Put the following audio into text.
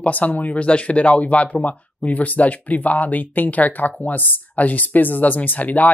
Passar numa universidade federal e vai para uma universidade privada e tem que arcar com as despesas das mensalidades.